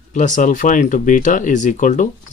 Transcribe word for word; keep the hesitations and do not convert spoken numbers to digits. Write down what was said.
Plus alpha into beta is equal to.